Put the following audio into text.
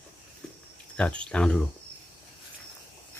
Kita cuci tangan dulu.